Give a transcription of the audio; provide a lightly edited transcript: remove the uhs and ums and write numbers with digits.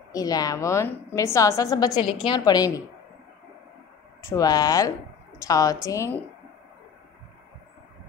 11, मेरे साथ साथ सब बच्चे लिखें और पढ़ें भी। 12, 13।